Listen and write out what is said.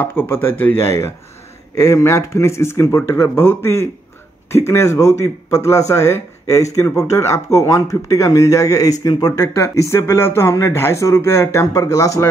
आपको पता चल जाएगा। ये matte finish screen protector बहुत ही थिकनेस, बहुत ही पतला सा है। ये स्क्रीन प्रोटेक्टर आपको 150 का मिल जाएगा ये स्क्रीन प्रोटेक्टर। इससे पहले तो हमने 250 रुपये टेम्पर ग्लास।